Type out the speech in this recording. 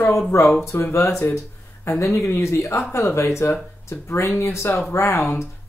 Roll to inverted, and then you're going to use the up elevator to bring yourself round.